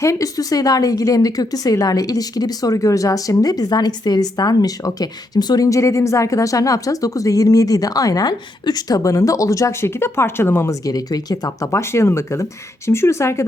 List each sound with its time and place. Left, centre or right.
0.0 s speech: left
5.6 s speech: left
9.0 s speech: left
9.9 s speech: left
10.7 s speech: left
11.7 s speech: left